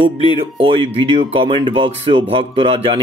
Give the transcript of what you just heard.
বুবলির ওই video comment বক্সেও ভক্তরা জানিয়ে।